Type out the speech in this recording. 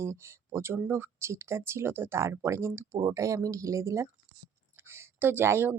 প্রচণ্ড ছিটকাচ্ছিলো, তো তারপরে কিন্তু পুরোটাই আমি ঢেলে দিলাম। তো যাই হোক।